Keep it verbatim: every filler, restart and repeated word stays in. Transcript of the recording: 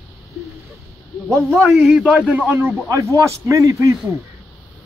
Wallahi, he died an honorable. I've watched many people.